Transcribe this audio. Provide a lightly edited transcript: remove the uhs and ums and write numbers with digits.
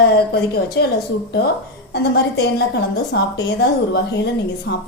கொதிக்க வச்சோ இல்லை சுட்டோ அந்த மாதிரி தேனில் கலந்தோ சாப்பிட்டு ஏதாவது ஒரு வகையில் நீங்கள்.